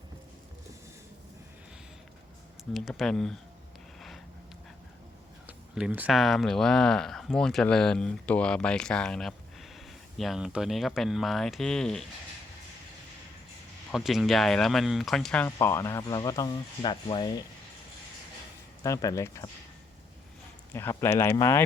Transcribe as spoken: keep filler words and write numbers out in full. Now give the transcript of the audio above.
นี่ก็เป็น หลินซามหรือว่าม่วงเจริญตัวใบกลางนะครับ อย่างตัวนี้ก็เป็นไม้ที่ พอกิ่งใหญ่แล้วมันค่อนข้างเปราะนะครับ เราก็ต้องดัดไว้ ตั้งแต่เล็กครับ นะครับ หลาย ๆ ไม้